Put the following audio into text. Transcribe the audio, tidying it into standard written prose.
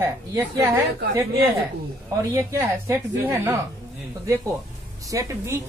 ये क्या है? सेट ए है, और ये क्या है? सेट बी है ना। तो देखो सेट बी।